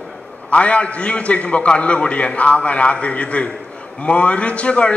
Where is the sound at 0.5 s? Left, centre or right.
Left.